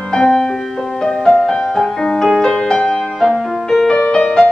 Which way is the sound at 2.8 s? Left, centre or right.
Centre.